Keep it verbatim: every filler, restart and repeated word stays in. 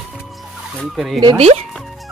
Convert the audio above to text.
सही करेगा। बेबी।